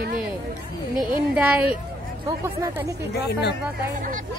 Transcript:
Ni Inday. Focus na to ni kay gwapa na ba kayo?